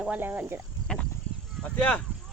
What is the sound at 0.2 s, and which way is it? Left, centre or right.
Speech, right.